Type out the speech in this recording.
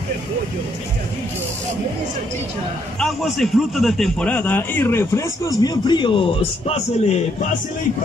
De pollo, picadillo, jamón y salchicha. Aguas de fruta de temporada y refrescos bien fríos. Pásele, pásele y.